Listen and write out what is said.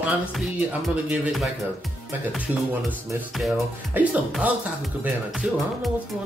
Honestly, I'm gonna give it like a 2 on the Smith scale. I used to love Taco Cabana too. I don't know what's going